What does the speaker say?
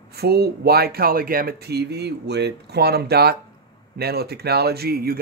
Full wide color gamut TV with quantum dot nanotechnology. You